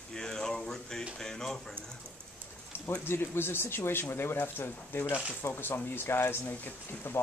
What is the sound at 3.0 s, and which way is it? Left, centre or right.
Speech, left.